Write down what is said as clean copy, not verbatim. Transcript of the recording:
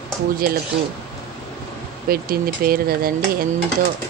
పూజలకు పెట్టింది పేరు కదండి. ఎంతో.